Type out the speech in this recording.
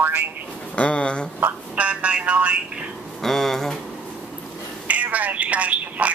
Morning. Uh-huh. On Sunday night. Uh-huh. Everybody scratched the fuck.